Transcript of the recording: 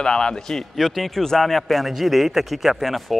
Pedalada aqui, eu tenho que usar a minha perna direita aqui, que é a perna forte.